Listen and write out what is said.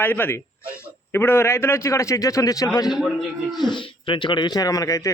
10 10. ఇప్పుడు రైతులు వచ్చి ఇక్కడ చెక్ చేసుకుని తీసుకెళ్ళిపోవచ్చు. ఫ్రెండ్స్, ఇక్కడ చూసినారు మనకైతే.